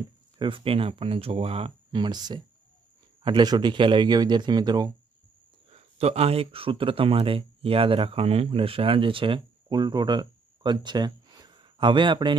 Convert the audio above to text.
15 આપણને જોવા મળશે. આટલે સુધી ખ્યાલ આવી ગયો, વિદ્યાર્થી મિત્રો? તો આ એક સૂત્ર તમારે યાદ રાખવાનું રહેશે. આ જે છે કુલ ટોટલ કદ છે. હવે આપણે.